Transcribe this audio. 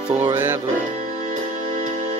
Forever.